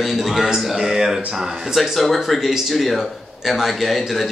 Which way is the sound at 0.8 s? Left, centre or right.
Centre.